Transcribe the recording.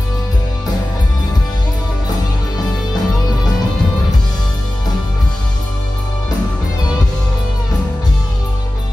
(no speech)